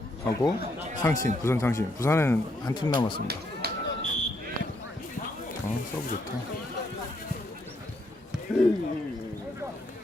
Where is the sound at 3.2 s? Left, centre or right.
Right.